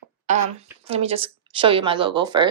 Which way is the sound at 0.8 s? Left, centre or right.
Centre.